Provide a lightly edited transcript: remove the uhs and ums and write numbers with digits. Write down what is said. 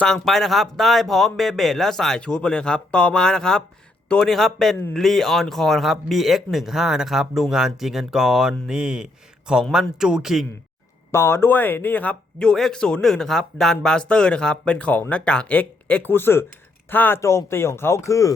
สั่งไปนะครับ ได้พร้อมเบเบดและสายชูดไปเลยครับ ต่อมานะครับ ตัวนี้ครับเป็น Leon Core ครับ BX15 นะครับ ดูงานจริงกันก่อนนี่ของมันจูคิง ต่อด้วยนี่ครับ UX01 นะครับดันบัสเตอร์นะครับ เป็นของหน้ากาก X X คุสึท่าโจมตีของเขาคือ